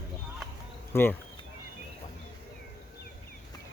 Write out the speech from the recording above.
นี่